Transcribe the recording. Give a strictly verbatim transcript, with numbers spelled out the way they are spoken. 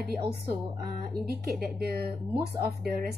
They also uh, indicate that the most of the.